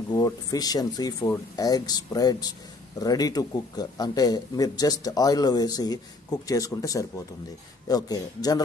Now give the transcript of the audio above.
Goat, fish and sea food, eggs, breads, ready to cook. అంటే మీరు just ఆయిల్లో వేసి కుక్ చేసుకుంటే సరిపోతుంది. Okay, general.